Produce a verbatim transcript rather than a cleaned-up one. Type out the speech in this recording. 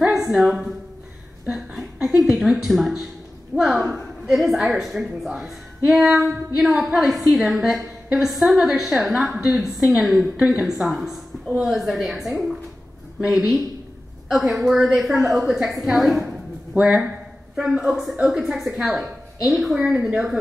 Fresno, but I, I think they drink too much. Well, it is Irish drinking songs. Yeah, you know, I'll probably see them, but it was some other show, not dudes singing drinking songs. Well, is there dancing? Maybe. Okay, were they from Oka Texicali? Where? From Oka Texicali. Amy Quirin and the NoCo.